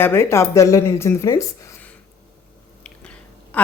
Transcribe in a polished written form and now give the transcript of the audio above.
50 top ధరలో నిలిచింది friends.